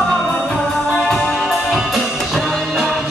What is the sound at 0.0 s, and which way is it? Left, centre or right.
Music, centre.